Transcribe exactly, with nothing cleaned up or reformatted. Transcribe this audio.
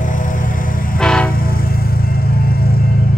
(no speech)